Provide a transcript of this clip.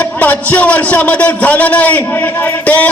500 वर्षामध्ये झालं नाही ते.